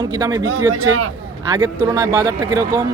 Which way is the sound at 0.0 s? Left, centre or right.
Centre.